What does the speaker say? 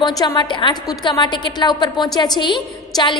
પહોંચવા માટે, 8 કૂદકા માટે કેટલા ઉપર પહોંચ્યા છે એ? 40.